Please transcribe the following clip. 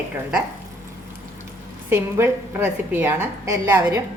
Simple റെസിപ്പിയാണ്, എല്ലാവരും.